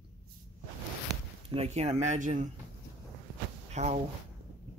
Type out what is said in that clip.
And I can't imagine how